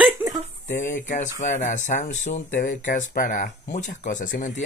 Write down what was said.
TVK es para Samsung, TVK es para muchas cosas, ¿sí me entiendes?